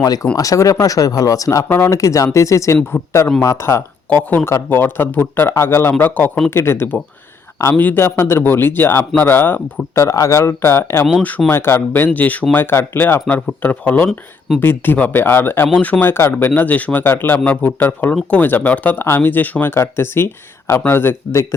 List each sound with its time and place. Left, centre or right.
0.0 s speech: left
0.3 s speech: left
1.6 s speech: left
2.0 s speech: left
2.9 s speech: left
4.1 s speech: left
6.5 s speech: left
7.9 s speech: left
11.2 s speech: left
11.5 s speech: left
14.1 s speech: centre
14.6 s speech: left
16.6 s speech: left
19.7 s speech: left